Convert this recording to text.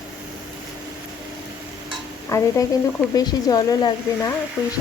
আর এটা কিন্তু খুব বেশি জলও লাগবে না, পুঁই।